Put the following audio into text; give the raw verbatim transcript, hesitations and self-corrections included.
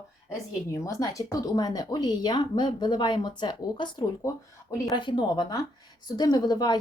З'єднуємо. Значить, тут у мене олія, ми виливаємо це у каструльку, олія рафінована. Сюди ми виливаємо.